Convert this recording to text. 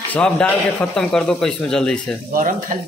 सब डाल के खत्म कर दो कैसो जल्दी से। गरम खाली।